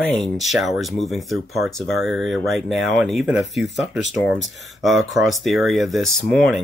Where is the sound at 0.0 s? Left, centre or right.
Centre.